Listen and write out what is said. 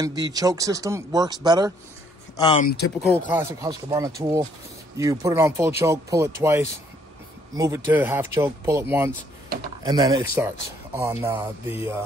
The choke system works better. Typical classic Husqvarna tool. You put it on full choke, pull it twice, move it to half choke, pull it once, and then it starts on the